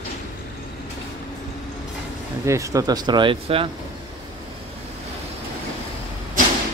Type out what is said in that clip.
Здесь что-то строится.